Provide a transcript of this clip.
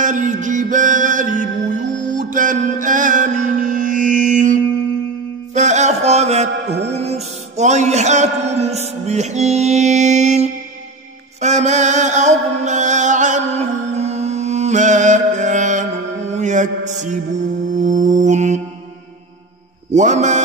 الجبال بيوتا آمنين. فأخذتهم الصيحة مصبحين. فما أغنى عنهم ما كانوا يكسبون. وما.